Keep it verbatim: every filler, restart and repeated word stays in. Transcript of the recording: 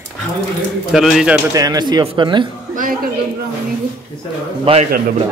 चलो जी, चलते हैं N S C of करने। बाय कर दो ब्राउनी को। बाय कर दो।